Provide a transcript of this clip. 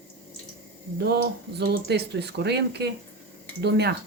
До золотистої скоринкы, до мягкої.